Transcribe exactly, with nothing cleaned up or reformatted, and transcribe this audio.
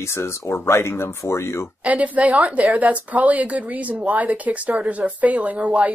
Pieces or writing them for you. And if they aren't there, that's probably a good reason why the Kickstarters are failing or why